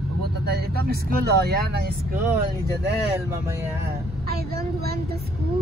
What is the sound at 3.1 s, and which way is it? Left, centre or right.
Speech, centre.